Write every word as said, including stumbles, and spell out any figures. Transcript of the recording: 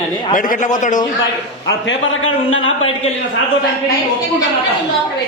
బయటకి ఎట్లా పోతాడు? బయట- ఆ పేపర్ కాడ ఉన్నానా, బయటికి వెళ్ళిన సార్ తోటి అంటే నేను ఒప్పుకుంటాను. లోపల.